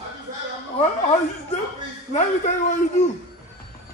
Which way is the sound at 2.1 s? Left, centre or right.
Left.